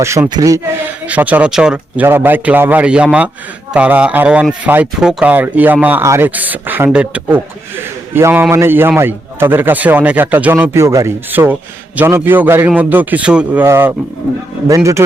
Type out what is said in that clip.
Version 3। সচরাচর যারা bike লাভার ইয়ামা, তারা R15 হোক আর ইয়ামা RX 100 হোক, ইয়ামা মানে ইয়ামাই তাদের কাছে অনেক একটা জনপ্রিয় গাড়ি। সো জনপ্রিয় গাড়ির মধ্যেও কিছু ম্যান্ডেটরি।